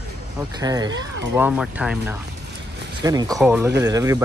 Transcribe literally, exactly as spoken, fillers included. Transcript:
Okay, Walmart time now. It's getting cold. Look at this. Everybody.